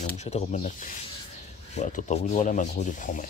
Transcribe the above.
مش هتاخد منك وقت طويل ولا مجهود الحماة.